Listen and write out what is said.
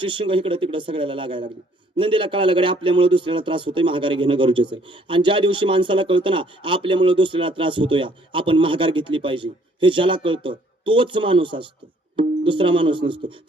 शिंग इकडं तिकडं सगळ्याला लागायला लागली. नंदीला कळायला गड्या आपल्यामुळे दुसऱ्याला त्रास होतोय, महागारी घेणं गरजेचं आहे. आणि ज्या दिवशी माणसाला कळतं ना आपल्यामुळे दुसऱ्याला त्रास होतोय, आपण महागार घेतली पाहिजे, हे ज्याला कळतं तोच माणूस असतो, दुसरा माणूस नसतो.